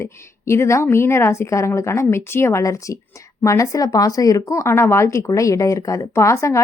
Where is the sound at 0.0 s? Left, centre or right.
Left.